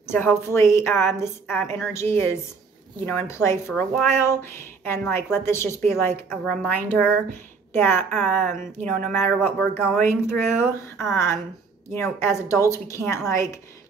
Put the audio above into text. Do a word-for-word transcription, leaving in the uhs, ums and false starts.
So hopefully um, this um, energy is, you know, in play for a while, and like, let this just be like a reminder that, um, you know, no matter what we're going through, um, you know, as adults, we can't like